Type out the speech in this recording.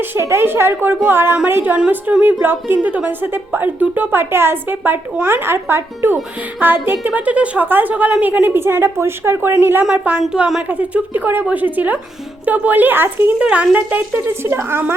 সেটাই শেয়ার করব। আর আমার এই জন্মাষ্টমী ব্লগ কিন্তু তোমাদের সাথে দুটো পার্টে আসবে, পার্ট 1 আর পার্ট 2। আর দেখতে পাচ্ছ যে সকাল সকাল আমি এখানে বিছানাটা পরিষ্কার করে নিলাম, আর পান্তু আমার কাছে চুপটি করে বসেছিল। তো বলি আজকে কিন্তু রান্নার দায়িত্বটা ছিল আমার।